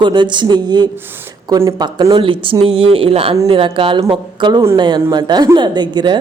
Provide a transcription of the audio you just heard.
వచ్చినాయి, కొన్ని పక్కన వాళ్ళు ఇచ్చినవి, ఇలా అన్ని రకాల మొక్కలు ఉన్నాయన్నమాట నా దగ్గర.